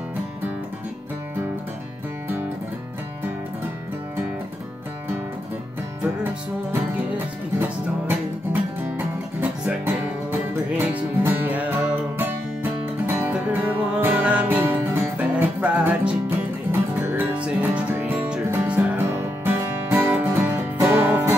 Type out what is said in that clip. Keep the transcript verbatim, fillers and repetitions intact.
First one gets me started, second one brings me out, third one I'm eating fat fried chicken and cursing strangers out. Fourth one.